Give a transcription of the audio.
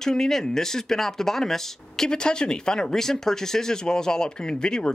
Tuning in. This has been Optibotimus. Keep in touch with me. Find out recent purchases as well as all upcoming video